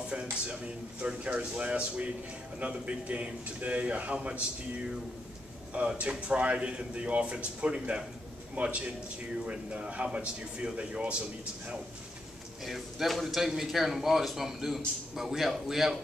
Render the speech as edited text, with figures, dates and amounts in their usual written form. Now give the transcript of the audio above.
Offense, I mean, 30 carries last week, another big game today. How much do you take pride in the offense putting that much into you, and how much do you feel that you also need some help? If that would have taken me carrying the ball, that's what I'm gonna do. But we have.